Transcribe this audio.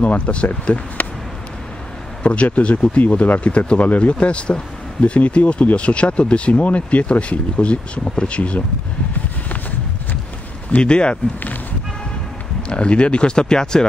97, progetto esecutivo dell'architetto Valerio Testa, definitivo studio associato De Simone, Pietro e Figli, così sono preciso. L'idea di questa piazza era